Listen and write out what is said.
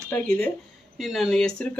ಆಗಿದೆ. ನಾನು ಹೆಸ್ರು.